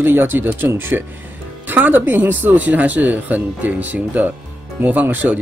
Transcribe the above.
力要记得正确。它的变形思路其实还是很典型的魔方的设计。